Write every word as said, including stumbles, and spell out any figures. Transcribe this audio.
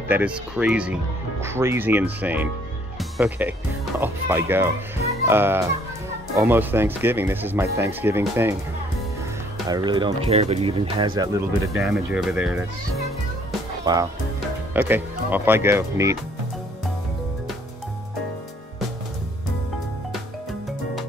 That is crazy, crazy insane. Okay, off I go. Uh, almost Thanksgiving. This is my Thanksgiving thing. I really don't care if it even has that little bit of damage over there. That's, wow. Okay, off I go. Neat.